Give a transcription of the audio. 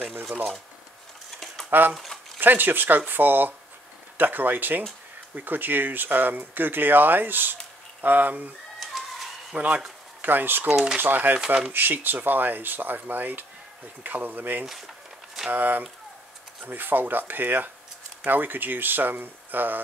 They move along. Plenty of scope for decorating. We could use googly eyes. When I go in schools, I have sheets of eyes that I've made. You can colour them in. Let me fold up here. Now we could use some